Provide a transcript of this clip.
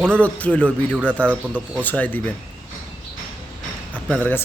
অনুরোধ রইল ভিডিওটা তার পর্যন্ত পৌঁছায় দিবেন। আপনাদের কাছে।